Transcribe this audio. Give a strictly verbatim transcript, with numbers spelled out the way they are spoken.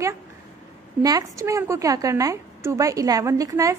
गया। नेक्स्ट में हमको क्या करना है, two by eleven लिखना है।